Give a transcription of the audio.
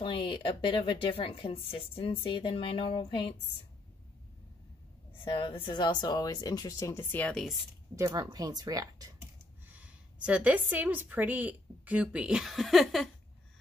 Definitely a bit of a different consistency than my normal paints. So this is also always interesting to see how these different paints react. So this seems pretty goopy.